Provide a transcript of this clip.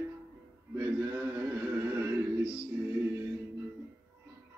Bedelsin.